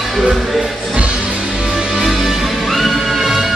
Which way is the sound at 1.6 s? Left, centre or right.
Right.